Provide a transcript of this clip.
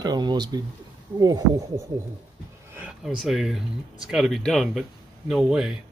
Almost be, oh, I would say it's got to be done, but no way.